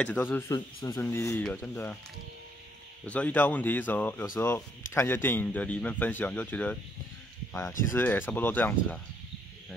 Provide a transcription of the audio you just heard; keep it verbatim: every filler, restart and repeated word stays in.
子都是顺顺顺利利的，真的。有时候遇到问题的时候，有时候看一些电影的里面分享，就觉得，哎呀，其实也差不多这样子啊。